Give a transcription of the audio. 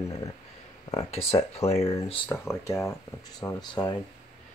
Or cassette player and stuff like that, which is on the side.